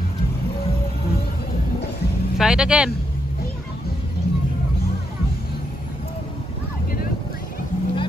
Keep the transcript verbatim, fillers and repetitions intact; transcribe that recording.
Try it again.